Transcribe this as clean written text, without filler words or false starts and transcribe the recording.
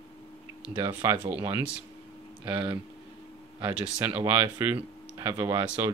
The 5 volt ones. I just sent a wire through, have a wire soldered.